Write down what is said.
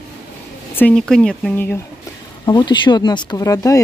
Ценника нет на нее. А вот еще одна сковорода.